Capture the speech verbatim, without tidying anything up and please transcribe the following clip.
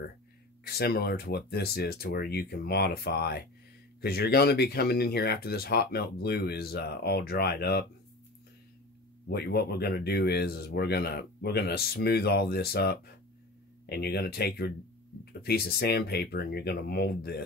Similar to what this is, to where you can modify, because you're gonna be coming in here after this hot melt glue is uh, all dried up. What, what we're gonna do is, is we're gonna we're gonna smooth all this up, and you're gonna take your a piece of sandpaper and you're gonna mold this.